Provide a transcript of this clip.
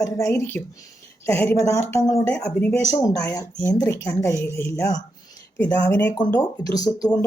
തത്പരരായിരിക്കും. ലഹരി പദാർത്ഥങ്ങളുടെ അഭിനിവേശം ഉണ്ടായാൽ നിയന്ത്രിക്കാൻ കഴിയുകയില്ല. പിതാവിനെ കൊണ്ടോ പിതൃസ്വത്ത് കൊണ്ടോ.